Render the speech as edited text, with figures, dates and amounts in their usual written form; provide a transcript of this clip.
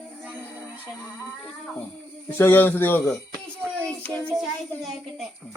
ഈശോയ്ക്ക് സ്തുതികൾക്ക്. ഈശോമിശിഹായ്ക്ക്.